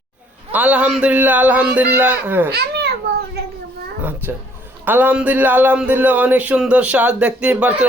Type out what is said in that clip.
আলহামদুলিল্লাহ, আলহামদুলিল্লাহ, হ্যাঁ আচ্ছা, আলহামদুলিল্লাহ, আলহামদুলিল্লাহ, অনেক সুন্দর সাজ দেখতেই পাচ্ছেন।